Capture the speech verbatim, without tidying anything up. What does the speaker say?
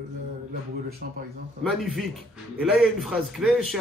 Labourer le champ, par exemple. Magnifique. Et là, il y a une phrase clé.